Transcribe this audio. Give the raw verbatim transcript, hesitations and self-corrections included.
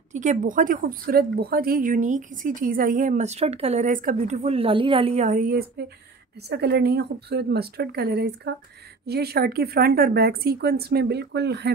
ठीक है। बहुत ही खूबसूरत, बहुत ही यूनिक सी चीज़ आई है। मस्टर्ड कलर है इसका, ब्यूटीफुल लाली लाली आ रही है इस पर, ऐसा कलर नहीं है, खूबसूरत मस्टर्ड कलर है इसका। ये शर्ट की फ्रंट और बैक सीक्वेंस में बिल्कुल है।